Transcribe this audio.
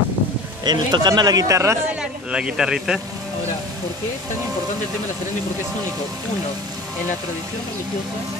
Tocando la guitarra, la guitarrita. Ahora, ¿por qué es tan importante el tema de la Serena y por qué es único? Uno, en la tradición religiosa.